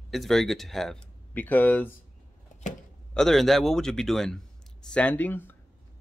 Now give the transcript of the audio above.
It's very good to have, because other than that, what would you be doing? Sanding?